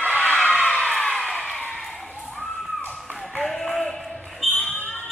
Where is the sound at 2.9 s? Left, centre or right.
Left.